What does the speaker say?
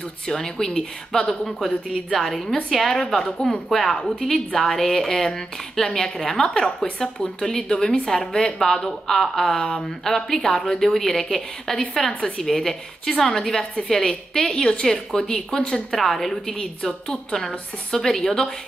Quindi vado comunque ad utilizzare il mio siero e vado comunque a utilizzare la mia crema, però questo appunto lì dove mi serve vado ad applicarlo e devo dire che la differenza si vede. Ci sono diverse fialette, io cerco di concentrare l'utilizzo tutto nello stesso periodo.